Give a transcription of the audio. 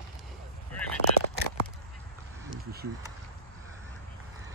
There's the chute.